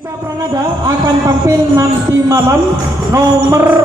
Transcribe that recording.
Pranada akan tampil nanti malam nomor.